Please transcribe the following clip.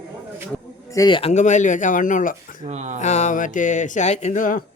ശരി, അങ്കമാലി വെച്ചാൽ വണ്ണമുള്ള മറ്റേ എന്തുവാ?